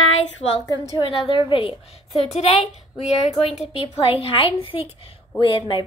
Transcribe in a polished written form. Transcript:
Guys, welcome to another video. So today we are going to be playing hide and seek with my